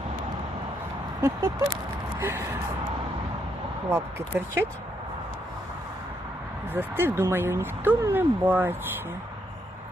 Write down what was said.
Лапки торчать. Застиг, думаю, ніхто не бачить.